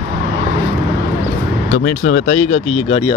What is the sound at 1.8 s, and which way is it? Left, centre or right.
Speech, left.